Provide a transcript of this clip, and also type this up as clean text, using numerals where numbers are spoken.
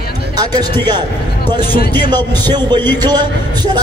Ha castigat per sortir amb el seu vehicle serà.